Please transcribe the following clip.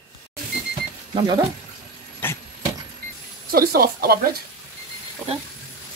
Now the other. So this is our bread. Okay.